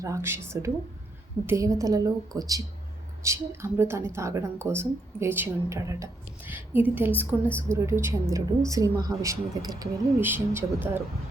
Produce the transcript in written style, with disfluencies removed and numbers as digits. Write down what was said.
రాక్షసుడు దేవతలలోకి వచ్చి అమృతాన్ని తాగడం కోసం వేచి ఉంటాడట. ఇది తెలుసుకున్న సూర్యుడు, చంద్రుడు శ్రీ మహావిష్ణువు దగ్గరికి వెళ్ళి విషయం చెబుతారు.